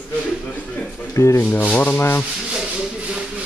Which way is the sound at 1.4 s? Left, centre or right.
Left.